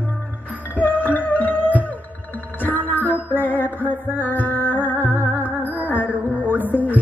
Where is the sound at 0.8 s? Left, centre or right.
Left.